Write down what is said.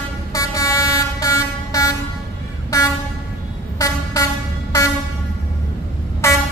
(no speech)